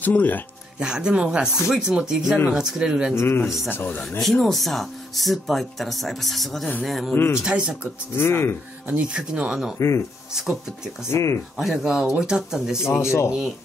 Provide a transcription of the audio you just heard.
積もるんじゃない？いや、でもほら、すごい積もって雪だるまが作れるぐらいの時もあるしさ。そうだね。昨日さ、スーパー行ったらさ、やっぱさすがだよね。もう雪対策って言ってさ、雪かきのスコップっていうかさ、あれが置いてあったんですよ、家に。